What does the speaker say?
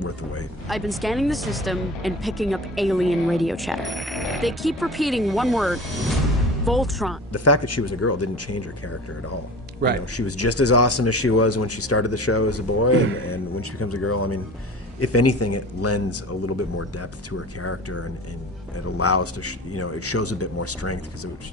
Worth the wait. I've been scanning the system and picking up alien radio chatter. They keep repeating one word: Voltron. The fact that she was a girl didn't change her character at all. Right. You know, she was just as awesome as she was when she started the show as a boy, and when she becomes a girl, I mean, if anything, it lends a little bit more depth to her character, and it allows to, you know, it shows a bit more strength because